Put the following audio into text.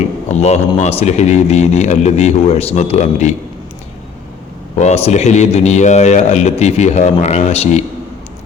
അല്ലാഹുമ്മ അസ്ലിഹ് ലീ ദീനി അല്ലദീ ഹുവ ഇസ്മത്തു അംരി വഅസ്ലിഹ് ലീ ദുനിയായ അല്ലത്തി ഫിഹാ മആശി.